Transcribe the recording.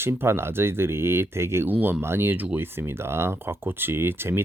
심판 아재들이 되게 응원 많이 해주고 있습니다. 곽코치 재밌.